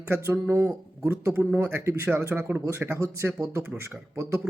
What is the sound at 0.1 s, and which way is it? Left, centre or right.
Speech, right.